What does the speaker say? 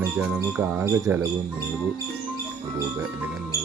വെച്ചാൽ നമുക്ക് ആകെ ചിലവ് 100 രൂപ അല്ലെങ്കിൽ.